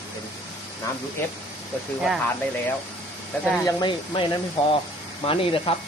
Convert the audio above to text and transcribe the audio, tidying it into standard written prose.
เป็นน้ำ UF ก็คือว่าทานได้แล้ว แต่ตอนนี้ยังไม่นั้นไม่พอมานี่นะครับ